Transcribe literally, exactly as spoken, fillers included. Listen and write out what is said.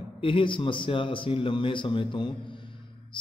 ایہہ سمسیا اسیں لمے سمیں توں۔